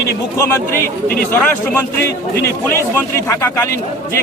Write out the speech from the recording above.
তিনি মুখ্যমন্ত্রী, তিনি স্বরাষ্ট্রমন্ত্রী, তিনি পুলিশ মন্ত্রী থাকাকালীন যে।